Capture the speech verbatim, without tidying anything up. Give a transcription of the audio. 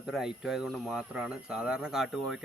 ഒരു ഐറ്റം ആയതുകൊണ്ട് മാത്രമാണ്. സാധാരണ കാട്ടുകോവയ്ക്ക.